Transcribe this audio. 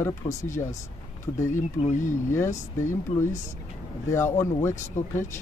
Procedures to the employee. Yes, the employees, they are on work stoppage.